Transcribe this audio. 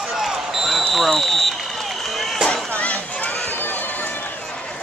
Throw.